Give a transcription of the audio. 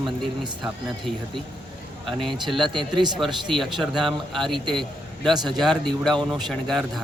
મંદિરની સ્થાપના થઈ હતી અને છેલ્લા 33 વર્ષથી અક્ષરધામ આ રીતે 10,000 દીવડાઓનો શણગાર.